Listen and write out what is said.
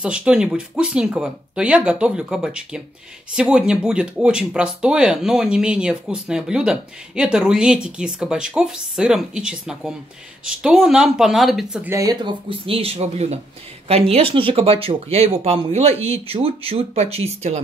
Что-нибудь вкусненького, то я готовлю кабачки. Сегодня будет очень простое, но не менее вкусное блюдо. Это рулетики из кабачков с сыром и чесноком. Что нам понадобится для этого вкуснейшего блюда? Конечно же, кабачок. Я его помыла и чуть-чуть почистила.